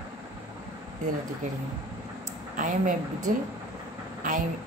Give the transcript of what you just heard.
இதில் டிக் அடிக்கணும். I am a beetle. I.